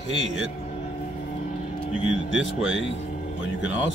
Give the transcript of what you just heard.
Head. You can use it this way, or you can also